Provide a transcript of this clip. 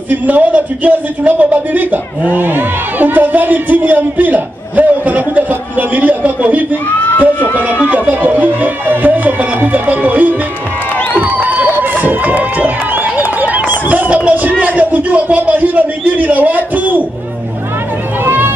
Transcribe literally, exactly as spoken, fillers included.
Si mnaona tujezi tunapobadilika? Mm. Utadhani timu ya mpira. Leo kanakuja kapundamilia kako hivi, kesho kanakuja kako hivi, kesho kanakuja kako hivi. Sasa mnashindwaje kujua kwamba hilo ni dili la watu?